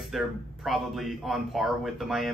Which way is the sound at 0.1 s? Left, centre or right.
Centre.